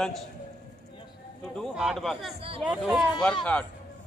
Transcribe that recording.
Lunch. To do hard work. To do work hard.